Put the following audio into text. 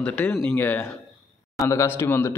வந்துட்டு நீங்கள் அந்த காஸ்டியூம் வந்துட்டு.